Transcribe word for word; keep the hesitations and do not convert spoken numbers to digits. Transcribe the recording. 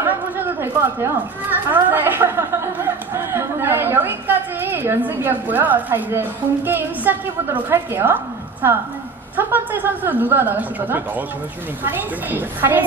보셔도 될 것 같아요. 네. 네, 여기까지 연습이었고요. 자, 이제 본 게임 시작해보도록 할게요. 자, 첫 번째 선수 누가 나가실 거죠? 나와서 해주면 가린 씨. 가린.